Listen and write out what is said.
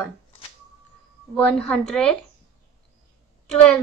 112.